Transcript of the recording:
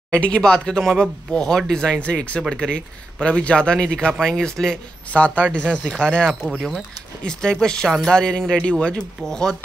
Variety की बात करें तो हमारे पास बहुत डिज़ाइन है, एक से बढ़कर एक, पर अभी ज़्यादा नहीं दिखा पाएंगे इसलिए 7-8 डिज़ाइन दिखा रहे हैं आपको वीडियो में। तो इस टाइप का शानदार इयरिंग रेडी हुआ है जो बहुत।